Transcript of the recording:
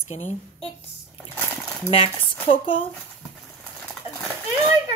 Skinny. It's Max Coco. I feel like.